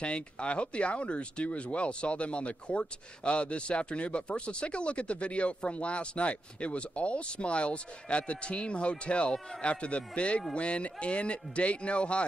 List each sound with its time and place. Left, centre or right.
0.0 s speech: left